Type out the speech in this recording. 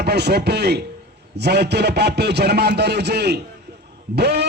पण सोपे जळतील पापे जन्मांतरीचे.